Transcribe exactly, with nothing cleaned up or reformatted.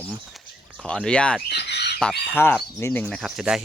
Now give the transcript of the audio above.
ผม ขออนุญาต ปรับภาพนิดนึงนะครับ จะได้